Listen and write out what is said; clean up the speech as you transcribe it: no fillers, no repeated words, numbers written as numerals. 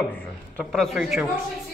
Dobrze, to pracujcie. Proszę.